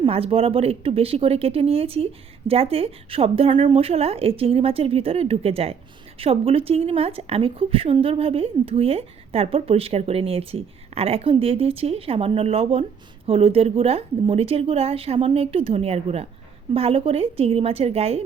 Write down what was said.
মাছ বরাবর একটু বেশি করে কেটে নিয়েছি, যাতে সব ধরনের মশলা এই চিংড়ি মাছের ভিতরে ঢুকে যায়। সবগুলো চিংড়ি মাছ আমি খুব সুন্দরভাবে ধুয়ে তারপর পরিষ্কার করে নিয়েছি। আর এখন দিয়ে দিয়েছি সামান্য লবণ, হলুদের গুঁড়া, মরিচের গুঁড়া, সামান্য একটু ধনিয়ার গুঁড়া। ভালো করে চিংড়ি মাছের গায়ে।